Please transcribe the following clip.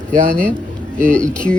Yani 200.